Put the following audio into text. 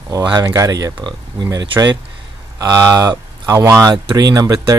Well, I haven't got it yet, but we made a trade. I want 3 number